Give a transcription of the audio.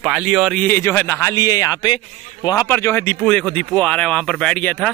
पाली और ये जो है नहा लिए यहाँ पे। वहाँ पर जो है दीपू, देखो दीपू आ रहा है, वहाँ पर बैठ गया था।